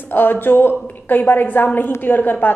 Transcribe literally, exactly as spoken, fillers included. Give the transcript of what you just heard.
जो कई बार एग्ज़ाम नहीं क्लियर कर पाते।